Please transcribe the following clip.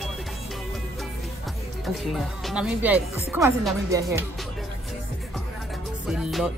Okay, yeah. Namibia. Come and see Namibia here. It's a lot.